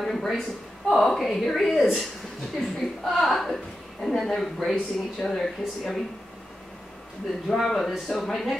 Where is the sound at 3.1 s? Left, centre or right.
Centre.